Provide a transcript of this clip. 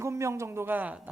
7명 정도가.